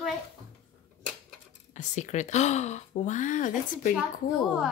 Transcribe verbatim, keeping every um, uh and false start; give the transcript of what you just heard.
A secret. Oh, wow, that's pretty cool.